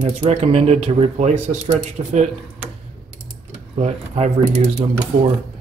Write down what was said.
And it's recommended to replace a stretch to fit, but I've reused them before.